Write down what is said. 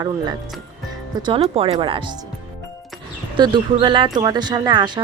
লাগছে। তো চলো পরে আবার আসছি। তো দুপুরবেলা তোমাদের সামনে আসা।